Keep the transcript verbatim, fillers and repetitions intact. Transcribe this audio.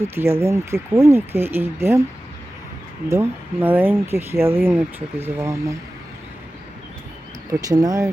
Тут ялинки коніки, і йдемо до маленьких ялиночок з вами. Починаю.